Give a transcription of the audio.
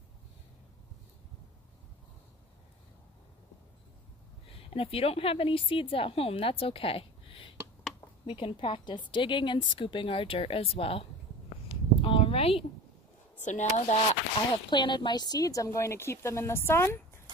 And if you don't have any seeds at home, that's okay. We can practice digging and scooping our dirt as well. All right, so now that I have planted my seeds, I'm going to keep them in the sun.